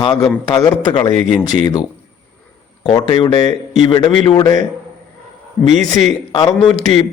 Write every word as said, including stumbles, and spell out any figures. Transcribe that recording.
ഭാഗം തകർത്ത് കളയുകയും ചെയ്തു. കോട്ടയുടെ ഈ വിടവിലൂടെ ബി സി അറുന്നൂറ്റി.